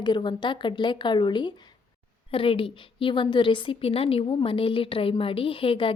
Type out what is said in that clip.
ಆಗಿರುವಂಥ ಕಡಲೆಕಾಳು ಹುಳಿ ರೆಡಿ. ಈ ಒಂದು ರೆಸಿಪಿನ ನೀವು ಮನೆಯಲ್ಲಿ ಟ್ರೈ ಮಾಡಿ ಹೇಗಾಗಿ.